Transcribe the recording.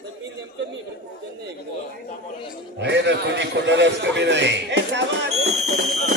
आहे ना, कोणी कोणालाच कमी नाही.